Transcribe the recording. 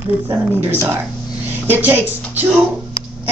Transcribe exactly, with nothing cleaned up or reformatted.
The centimeters are. It takes two.